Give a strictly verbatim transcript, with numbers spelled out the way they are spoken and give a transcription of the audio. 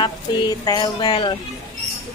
Sapi tewel.